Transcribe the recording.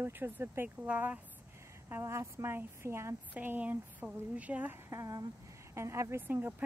Which was a big loss. I lost my fiance in Fallujah, and every single